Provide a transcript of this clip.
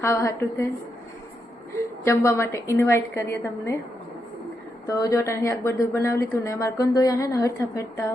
ખાવા હાટું થઈને જમવા માટે ઇન્વાઇટ કરીએ તમને. તો જો અટાણે શાક બધું બનાવી લીધું ને અમારે કંદોયા હે ને હરથા ફેરતા.